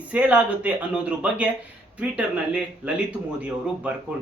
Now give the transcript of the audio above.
Sale ಆಗುತ್ತೆ ಅನ್ನೋದ್ರ ಬಗ್ಗೆ ಟ್ವಿಟರ್ನಲ್ಲಿ ಲಲಿತ್ ಮೋದಿ ಅವರು ಬರ್ಕೊಂಡು.